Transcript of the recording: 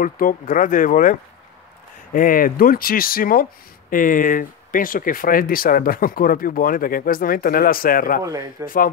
Molto gradevole, è dolcissimo e penso che freddi sarebbero ancora più buoni, perché in questo momento nella serra fa un